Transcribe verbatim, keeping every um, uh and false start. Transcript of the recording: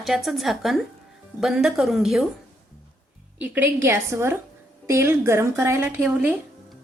साच्याचं झाकण बंद करून घेऊ. इकडे गॅसवर तेल गरम करायला ठेवले.